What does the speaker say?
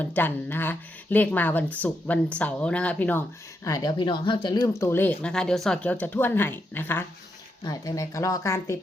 จันทร์นะคะ เลขมาวันศุกร์วันเสาร์นะคะ พี่น้องเดี๋ยวพี่น้องเขาจะลืมตัวเลขนะคะ เดี๋ยวซอเกียวจะทวนให้นะคะ จังไดก็รอการติด